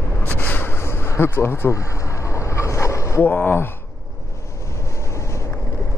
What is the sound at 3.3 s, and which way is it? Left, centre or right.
Speech, left.